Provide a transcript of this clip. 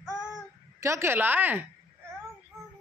क्या कहला है?